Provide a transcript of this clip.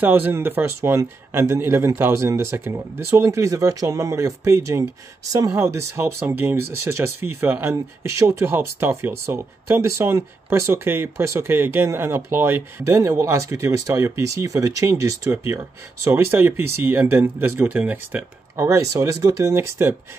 In the first one and then 11,000 in the second one. This will increase the virtual memory of paging. Somehow this helps some games such as FIFA, and it showed to help Starfield. So turn this on, press OK, press OK again and apply. Then it will ask you to restart your PC for the changes to appear. So restart your PC and then let's go to the next step. Alright, so let's go to the next step.